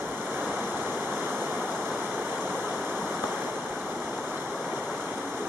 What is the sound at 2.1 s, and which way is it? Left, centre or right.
Waterfall, right.